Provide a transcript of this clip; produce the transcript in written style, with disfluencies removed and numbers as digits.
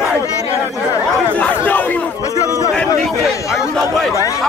I know he was. Let's go, let's go. You know what?